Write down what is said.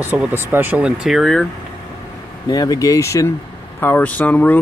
Also with a special interior, navigation, power sunroof.